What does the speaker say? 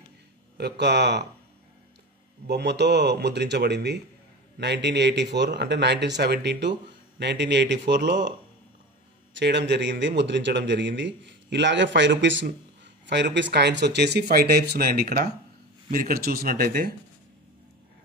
యొక్క బొమ్మతో ముద్రించబడింది. 1984 అంటే 1917 to 1984లో చేయడం జరిగింది, ముద్రించడం జరిగింది. ఇలాగే 5 రూపీస్ కాయిన్స్ వచ్చేసి 5 టైప్స్ ఉన్నాయండి ఇక్కడ. మీరు ఇక్కడ చూసినట్టయితే.